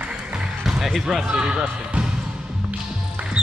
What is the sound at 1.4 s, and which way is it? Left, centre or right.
Music, right.